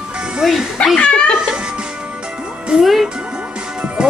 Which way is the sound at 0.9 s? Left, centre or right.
Left.